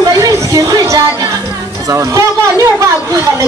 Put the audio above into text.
Vai wĩsĩ kĩndũ ĩkyake. Sawa. Koko nĩ ũkakwĩkale